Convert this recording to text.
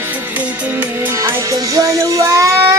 Thinking I can run away.